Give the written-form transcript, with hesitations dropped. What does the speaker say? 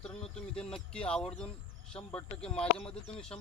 मित्रांनो, तुम्ही ते नक्की आवर्जून 100% माझ्यामध्ये तुम्ही.